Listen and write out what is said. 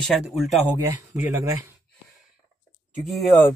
शायद उल्टा हो गया है मुझे लग रहा है, क्योंकि।